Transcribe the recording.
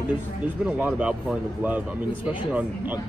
There's been a lot of outpouring of love. I mean, especially on